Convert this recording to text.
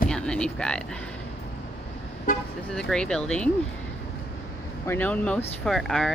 And then you've got, this is a gray building. We're known most for our